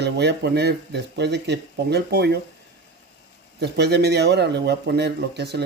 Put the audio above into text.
Le voy a poner, después de que ponga el pollo, después de media hora le voy a poner lo que es el